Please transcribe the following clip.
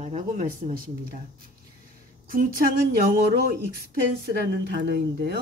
라고 말씀하십니다. 궁창은 영어로 expanse라는 단어인데요.